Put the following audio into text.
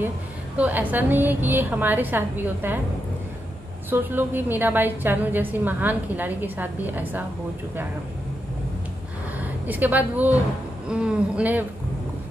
तो ऐसा नहीं है कि ये हमारे साथ भी होता है। सोच लो कि मीराबाई चानू जैसी महान खिलाड़ी के साथ भी ऐसा हो चुका है। इसके बाद वो उन्हें।